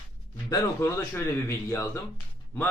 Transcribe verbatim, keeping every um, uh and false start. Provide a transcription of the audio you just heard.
Ben o konuda şöyle bir bilgi aldım.